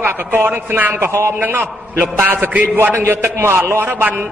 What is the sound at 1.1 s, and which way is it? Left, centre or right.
Speech, right.